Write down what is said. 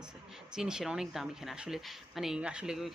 জিনিসের অনেক দাম এখানে আসলে, মানে আসলে।